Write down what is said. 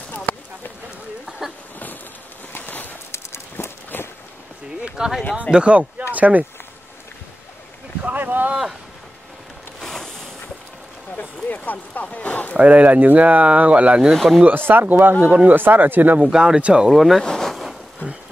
Được không? Xem đi. Ở đây là những gọi là những con ngựa sát của bác, những con ngựa sát ở trên vùng cao để chở luôn đấy.